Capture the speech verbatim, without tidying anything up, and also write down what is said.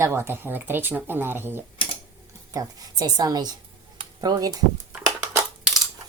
Давати електричну енергію. Так, цей самий провід.